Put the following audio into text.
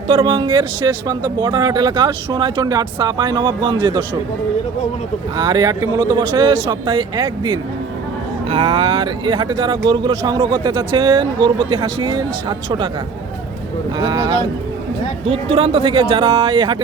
উত্তরবঙ্গের শেষ প্রান্ত বর্ডার হাট এলাকা সোনাইচন্ডী হাট, চাঁপাই নবাবগঞ্জে দর্শক। আর এই হাটটি মূলত বসে সপ্তাহে একদিন। আর এই হাটে যারা গরুগুলো সংগ্রহ করতে চাচ্ছেন, গরুপতি হাসিল 700 টাকা। আর দূর দূরান্ত থেকে যারা এই হাটে